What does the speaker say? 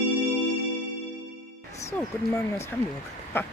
So, guten Morgen aus Hamburg.